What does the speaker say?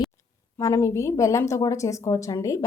మనం ఇవి బెల్లంతో కూడా చేసుకోవచ్చండి.